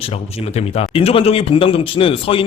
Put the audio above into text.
라고 보시면 됩니다. 인조반정이 붕당 정치는 서인이